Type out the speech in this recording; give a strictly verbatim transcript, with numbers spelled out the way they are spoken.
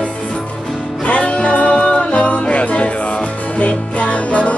Hello, loneliness. I gotta take it off. I think I'm gonna.